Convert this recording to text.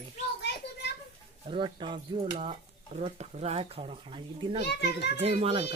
रोटा ब्योला रोटा राय खाना खाना ये दिन जयमाला।